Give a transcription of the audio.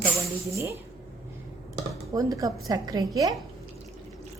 ತೊಗೊಂಡಿದ್ದೀನಿ. 1 ಕಪ್ ಸಕ್ಕರೆಗೆ.